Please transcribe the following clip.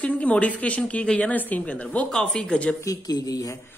Screen की modification की गई है ना इस थीम के अंदर, वो काफी गजब की की गई है।